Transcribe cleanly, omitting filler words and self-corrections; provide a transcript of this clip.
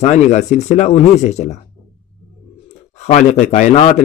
का सिलसिला उन्हीं से चला। खालिक़ कायनात।